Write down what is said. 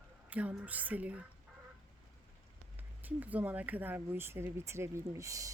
Yağmur çiseliyor. Kim bu zamana kadar bu işleri bitirebilmiş?